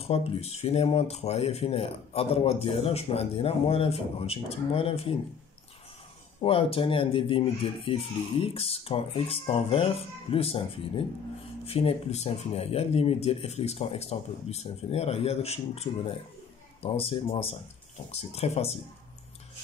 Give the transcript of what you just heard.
3 plus. فين هي moins 3؟ هي فين هي à droite ديالها؟ شنو عندي هنا؟ Moins l'infini، غنمشي نكتب moins l'infini. وعاوتاني عندي limite ديال f ل x quand x tend vers plus infini. فين هي plus infini؟ هي limite ديال f ل x quand x tend vers plus infini، راه هي داكشي المكتوب هنايا، donc c'est moins 5. Donc c'est très facile.